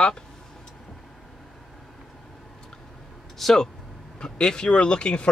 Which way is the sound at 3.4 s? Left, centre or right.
Centre.